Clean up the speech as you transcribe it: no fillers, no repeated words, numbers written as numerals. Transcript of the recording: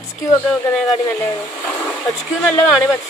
HQ ഒക്കെ വെക്കുന്നതിനെക്കാട്ടി നല്ലതാണ്. HQ നല്ലതാണ്, പക്ഷേ.